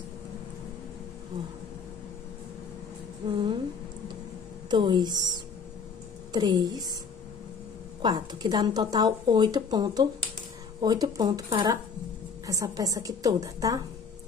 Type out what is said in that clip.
Ó. 1, 2, 3, 4, que dá no total 8 pontos, 8 pontos para essa peça aqui toda, tá?